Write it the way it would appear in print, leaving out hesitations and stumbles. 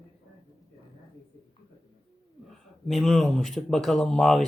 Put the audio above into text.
Memnun olmuştuk. Bakalım mavi.